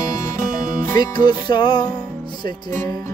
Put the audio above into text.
Fico só sem ter.